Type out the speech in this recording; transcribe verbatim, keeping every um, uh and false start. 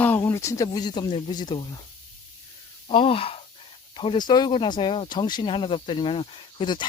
아, 오늘 진짜 무지 덥네, 무지 더워요. 아, 벌레 썰고 나서요. 정신이 하나도 없더니만 그래도 다.